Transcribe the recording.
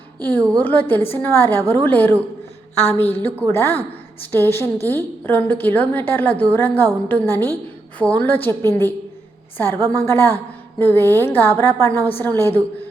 ఈ ఊర్లో తెలిసిన వారెవరూ లేరు. ఆమె ఇల్లు కూడా స్టేషన్కి 2 కిలోమీటర్ల దూరంగా ఉంటుందని ఫోన్లో చెప్పింది. సర్వమంగళ, నువ్వేం గాబరా పడనవసరం లేదు.